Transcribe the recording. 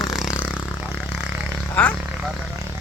Ha?